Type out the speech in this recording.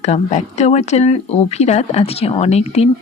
Come back to our channel Abhirat. আজকে অনেক দিন।